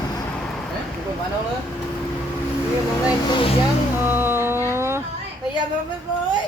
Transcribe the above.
เอ๊ะกูมาน้องเลย นี่มองเล่นตู้ยัง โอ้ พยายามมาไม่เลย